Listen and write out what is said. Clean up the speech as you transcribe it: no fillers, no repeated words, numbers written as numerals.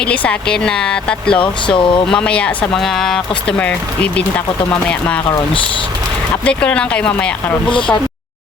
Sa akin na tatlo. So, mamaya sa mga customer, ibibinta ko to mamaya, mga karons. Update ko na lang kayo mamaya, karons. Bubulutan.